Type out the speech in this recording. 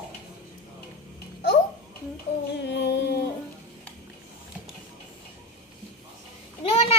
Oh. No.